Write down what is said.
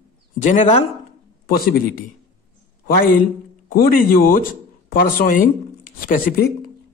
general possibility, while could is used for showing specific.